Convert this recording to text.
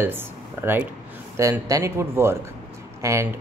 Else, right? Then it would work. And